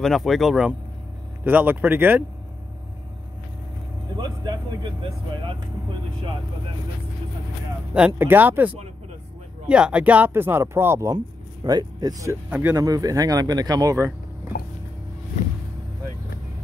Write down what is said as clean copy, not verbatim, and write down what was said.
Enough wiggle room. Does that look pretty good? It looks definitely good this way. That's completely shut, but then this just has a gap. And a gap is, Want to put a slit rod. Yeah, a gap is not a problem, right? It's just, I'm going to move it. Hang on, I'm going to come over. Like,